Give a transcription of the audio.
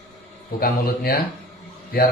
Buka mulutnya, biar.